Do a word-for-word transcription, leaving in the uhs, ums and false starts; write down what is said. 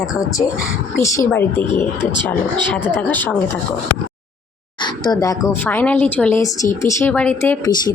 দেখা হচ্ছে পিসির বাড়িতে গিয়ে। তো চলো সাথে থাকো, সঙ্গে থাকো। তো দেখো ফাইনালি চলে এসেছি পিসির বাড়িতে। পিসি।